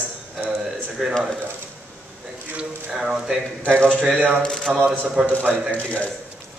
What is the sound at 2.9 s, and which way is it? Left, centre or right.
Speech, centre.